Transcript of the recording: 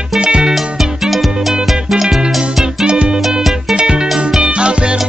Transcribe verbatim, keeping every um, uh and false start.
Affaire.